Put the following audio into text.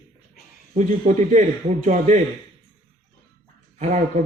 পুঁজিপতিদের, বুর্জোয়াদের আড়াল।